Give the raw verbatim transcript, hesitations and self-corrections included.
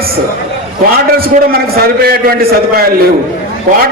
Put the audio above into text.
Quarters కూడా మనకు సరిపోయేటువంటి సదుపాయాలు లేవు. క్వార్టర్.